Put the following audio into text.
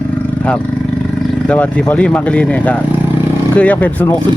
ครับ แต่ว่าที่พอลี่มักกะลีเนี่ยก็คือยังเป็น06